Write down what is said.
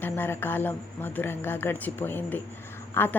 గంటన్నర కాలం మధురంగా గడిచిపోయింది. ఆ.